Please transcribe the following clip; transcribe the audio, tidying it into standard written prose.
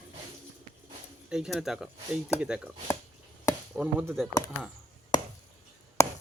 এইখানে তাকাও, এই দিকে তাকাও, ওর মধ্যে দেখো, হ্যাঁ।